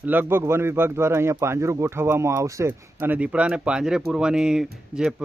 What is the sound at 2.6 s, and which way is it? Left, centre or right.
Speech, right.